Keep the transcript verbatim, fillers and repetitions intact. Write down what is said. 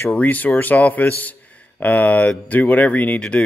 Resource Office. Uh, do whatever you need to do.